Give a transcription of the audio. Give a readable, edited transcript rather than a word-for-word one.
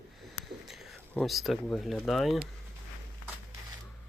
Ось так виглядає.